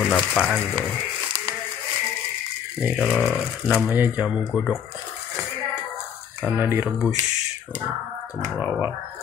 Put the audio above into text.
Apaan tuh? Ini kalau namanya jamu godok karena direbus. Temulawak.